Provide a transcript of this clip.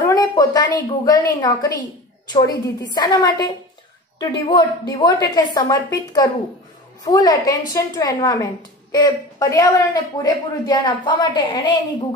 અરુણે પોતાની ગૂગલની નોકરી છોડી દીધી. શાના માટે? Two devote, devote એટલે સમર્પિત કરવું, ફૂલ attention two environment, કે પર્યાવરણને પૂરેપૂરું ધ્યાન આપવા માટે એણે એની ગૂગલ.